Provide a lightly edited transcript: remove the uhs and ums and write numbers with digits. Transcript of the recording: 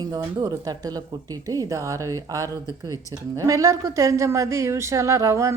நீங்கள் வந்து ஒரு தட்டில் கொட்டிட்டு இதை ஆறுறதுக்கு வச்சுருங்க. நம்ம எல்லாருக்கும் தெரிஞ்ச மாதிரி யூஸ்வலாக ரவை.